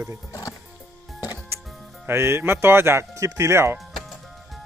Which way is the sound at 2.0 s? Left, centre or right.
Right.